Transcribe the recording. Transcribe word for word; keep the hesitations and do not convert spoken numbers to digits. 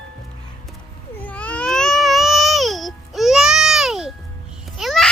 Nee. Nee.